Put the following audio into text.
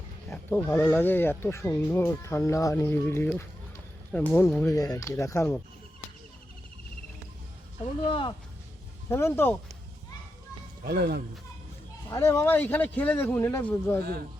এত ভালো লাগে, এত সুন্দর ঠান্ডা নিরিবিলি, মন ভরে যায় আর কি দেখার মতো। বন্ধুরা খেলবেন তো? ভালো লাগবে। আরে বাবা, এখানে খেলে দেখুন, এটা।